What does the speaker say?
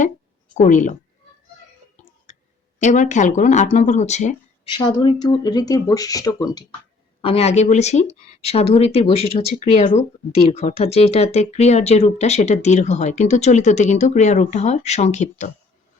করিল। এবার খেয়াল করুন 8 নম্বর হচ্ছে সাধু রীতির বৈশিষ্ট্য কোনটি? আমি আগে বলেছি সাধু রীতির বৈশিষ্ট্য হচ্ছে ক্রিয়ারূপ দীর্ঘ, অর্থাৎ যেটাতে ক্রিয়ার যে রূপটা সেটা দীর্ঘ হয়, কিন্তু চলিততে কিন্তু ক্রিয়ারূপটা হয় সংক্ষিপ্ত।